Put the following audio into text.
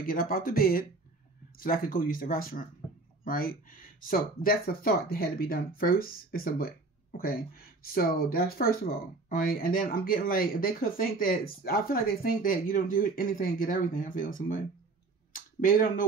Get up out the bed so that I could go use the restroom, right? So that's a thought that had to be done first in some way, okay? So that's first of all, all right? And then I'm getting like, if they could think that, I feel like they think that you don't do anything, get everything, I feel some way. Maybe they don't know.